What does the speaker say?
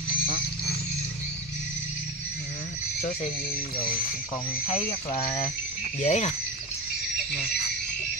Đó. Số xe rồi còn thấy rất là dễ nè.